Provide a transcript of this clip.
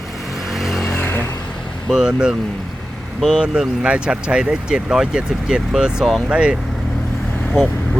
เนี่ยเบอร์ 1 เบอร์ 1นายฉัตรชัยได้ 777 เบอร์ 2ได้